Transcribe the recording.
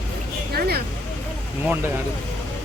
ഞാനാ. ഇങ്ങോട്ട് ഞാൻ.